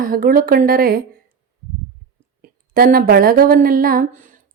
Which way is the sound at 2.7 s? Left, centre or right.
Right.